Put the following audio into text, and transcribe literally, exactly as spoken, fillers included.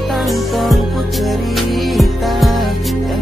Tong pu cerita.